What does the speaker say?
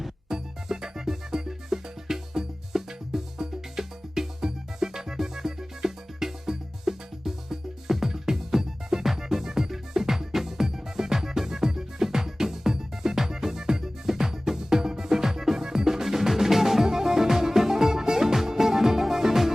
(no speech)